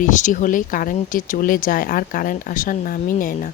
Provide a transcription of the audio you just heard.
বৃষ্টি হলেই কারেন্ট যে চলে যায়, আর কারেন্ট আসার নামই নেয় না।